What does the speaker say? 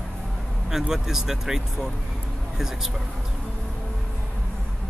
And what is that rate for his experiment?